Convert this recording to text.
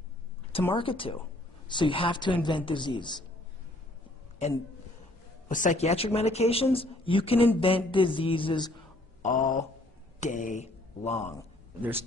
To market to. So you have to invent disease. And with psychiatric medications, you can invent diseases all day long. There's